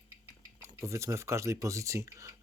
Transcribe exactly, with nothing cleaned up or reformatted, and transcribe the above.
Powiedzmy w każdej pozycji.